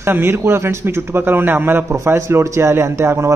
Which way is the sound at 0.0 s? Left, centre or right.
Right.